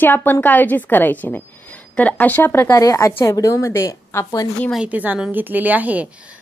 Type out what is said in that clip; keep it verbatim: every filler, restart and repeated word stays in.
आपण काळजीच करायची नाही. तर अशा प्रकारे आजच्या व्हिडिओमध्ये आपण ही माहिती जाणून घेतलेली आहे.